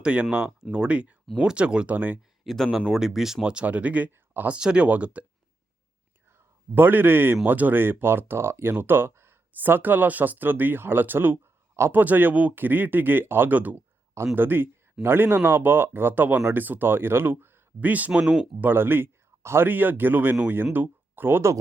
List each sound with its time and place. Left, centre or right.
0.0 s speech: centre
2.4 s speech: centre; by 5.2 s right
6.7 s speech: right